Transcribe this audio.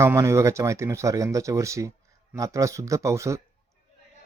हवामान विभागाच्या माहितीनुसार यंदाच्या वर्षी नाताळातसुद्धा पाऊस.